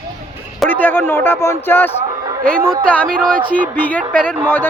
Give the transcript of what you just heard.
ঘড়িতে এখন 9:50। এই মুহূর্তে আমি রয়েছি ব্রিগেড প্যারেড ময়দান।